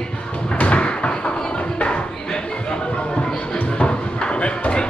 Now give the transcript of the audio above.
Okay.